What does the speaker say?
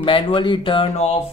Manually turn off.